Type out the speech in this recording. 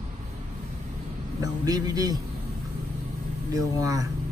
Đầu DVD, điều hòa.